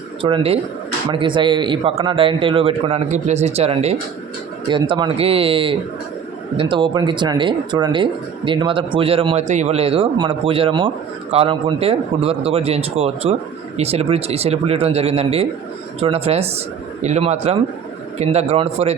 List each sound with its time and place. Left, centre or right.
0.2 s speech: right